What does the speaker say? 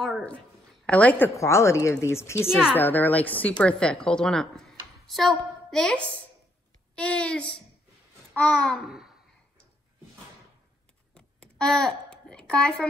Hard. I like the quality of these pieces, though. They're like super thick. Hold one up. So this is a guy from